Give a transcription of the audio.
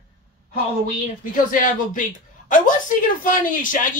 Halloween because they have a big... I was thinking of finding a Shaggy.